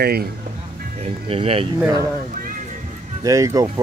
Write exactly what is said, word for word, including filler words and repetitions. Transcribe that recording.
And, and there you go. Man, I ain't There you go.